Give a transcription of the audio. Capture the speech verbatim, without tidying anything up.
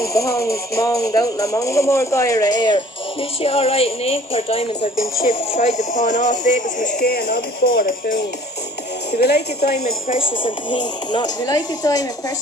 Bongs, monged out le manga mór gáire air. Níl sé alright in aon chor. Diamonds have been chipped, tried to pawn off agus mo scéal, ná bí buartha fúm. To be like a diamond precious and pink, not to be like a diamond precious.